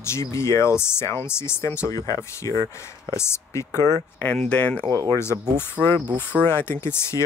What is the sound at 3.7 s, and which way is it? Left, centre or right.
Speech, right.